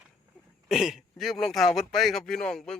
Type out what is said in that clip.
ยืมรองเท้าเพิ่นไปครับพี่น้องเบิ่ง